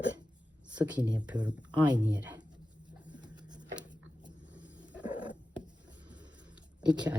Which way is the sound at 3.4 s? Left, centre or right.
Centre.